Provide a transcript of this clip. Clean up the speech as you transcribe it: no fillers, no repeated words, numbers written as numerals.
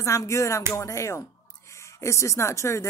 I'm good, I'm going to hell. It's just not true.